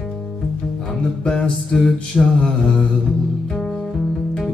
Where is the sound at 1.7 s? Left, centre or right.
Left.